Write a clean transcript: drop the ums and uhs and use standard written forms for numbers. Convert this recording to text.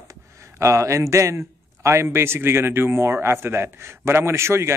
And then I am basically going to do more after that. But I'm going to show you guys.